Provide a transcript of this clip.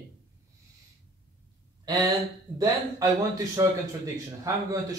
And then I want to show a contradiction. How I'm going to